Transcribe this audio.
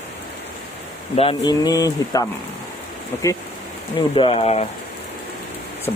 Dan ini hitam. Oke, ini udah.